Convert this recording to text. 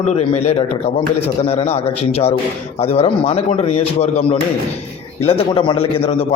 MLA doctor Kavvampalli Satyanarayana ఆకాంక్షించారు. ఆదివారం మానకొండూరు నియోజకవర్గంలోని ఇల్లంతకుంట మండల కేంద్రంతో